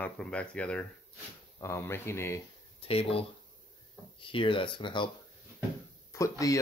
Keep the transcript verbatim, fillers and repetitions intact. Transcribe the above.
How to put them back together. Um, making a table here that's gonna help put the